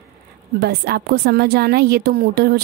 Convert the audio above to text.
बस आपको समझ आना, ये तो मोटर हो।